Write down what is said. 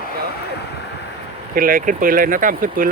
ขึ้นเลยขึ้นปืนเลยนะตั้มขึ้นปืน